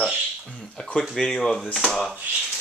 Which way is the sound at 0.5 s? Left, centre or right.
Centre.